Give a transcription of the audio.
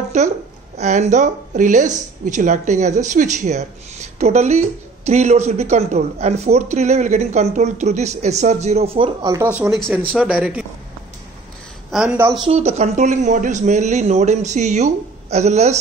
And the relays which will acting as a switch here. Totally 3 loads will be controlled, and fourth relay will getting controlled through this SR04 ultrasonic sensor directly. And also the controlling modules mainly NodeMCU as well as